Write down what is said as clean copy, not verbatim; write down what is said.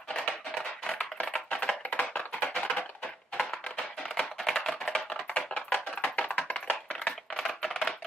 (no speech)